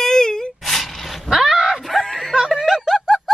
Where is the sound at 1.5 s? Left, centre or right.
Right.